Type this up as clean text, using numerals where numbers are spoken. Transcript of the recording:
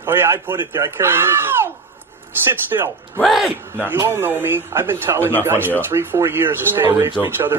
Oh, yeah, I put it there. I carry it with me. Sit still. Right. Nah. You all know me. I've been telling you guys for 3-4 years to stay away from each other.